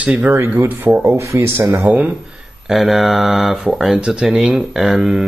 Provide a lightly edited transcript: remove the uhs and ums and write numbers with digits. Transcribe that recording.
Very good for office and home, and for entertaining and.